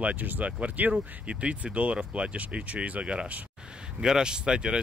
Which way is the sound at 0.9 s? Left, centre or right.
Right.